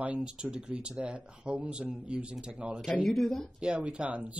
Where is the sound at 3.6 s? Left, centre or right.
Right.